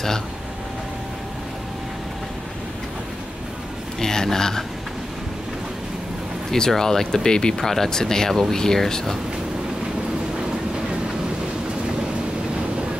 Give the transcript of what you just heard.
So, and these are all like the baby products that they have over here. So.